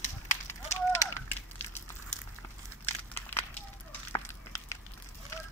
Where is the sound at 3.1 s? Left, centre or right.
Centre.